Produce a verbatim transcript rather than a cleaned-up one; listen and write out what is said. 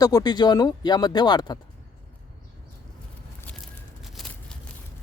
कोटी जीवाणू यामध्ये वाढतात.